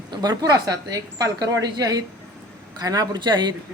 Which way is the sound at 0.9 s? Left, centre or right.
Right.